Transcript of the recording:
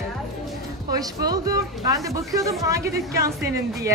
Hoş buldum. Ben de bakıyordum hangi dükkan senin diye.